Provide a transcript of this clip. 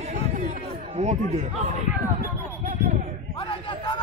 От іде.